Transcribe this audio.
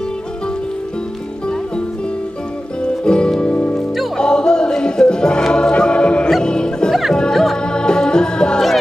Door. Kom maar, door.